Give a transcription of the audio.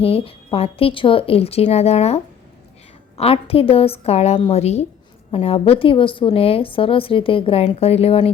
5થી 6 એલચીના દાણા, 8થી 10 કાળા મરી અને આ બધી વસ્તુને સરસ રીતે ગ્રાઇન્ડ કરી લેવાની.